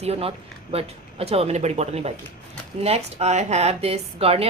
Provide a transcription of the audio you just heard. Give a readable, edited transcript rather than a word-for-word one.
See or not, but अच्छा हुआ मैंने बड़ी बॉटल नहीं बाय की। Next I have this Garnier.